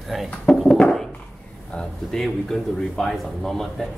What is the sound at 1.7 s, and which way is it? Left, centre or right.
Speech, centre.